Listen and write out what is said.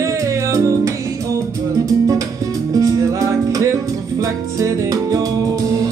Ever be open until I kept reflected in your.